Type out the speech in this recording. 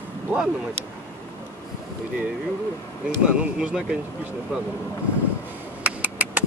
Ладно, мать. Или я не знаю, ну нужна какая-нибудь эпичная фраза, ребят.